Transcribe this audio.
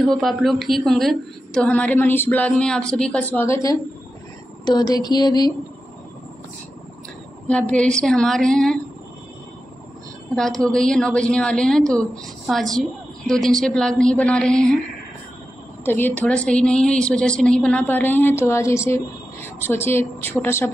Hope आप लोग ठीक होंगे। तो हमारे मनीष ब्लॉग में आप सभी का स्वागत है। तो देखिए अभी लाइब्रेरी से हम आ रहे हैं, रात हो गई है, 9 बजने वाले हैं। तो आज 2 दिन से ब्लॉग नहीं बना रहे हैं, तबीयत थोड़ा सही नहीं है, इस वजह से नहीं बना पा रहे हैं। तो आज ऐसे सोचे एक छोटा सा।